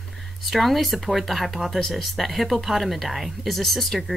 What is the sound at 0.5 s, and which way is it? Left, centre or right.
Speech, centre.